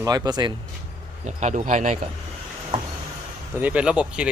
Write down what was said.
100%เดี๋ยวพาดูภายในก่อน ตัวนี้เป็นระบบคี